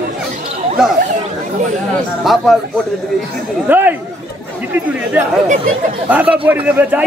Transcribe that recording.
பாப்பாவுக்கு போட்டுக்கிறதுக்கு இட்லி துணி. இட்லி துணி அது பாப்பா போட்டுக்கிற.